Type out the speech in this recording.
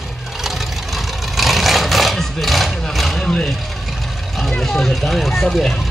Zbyt na manewry, ale myślę, że Damian sobie.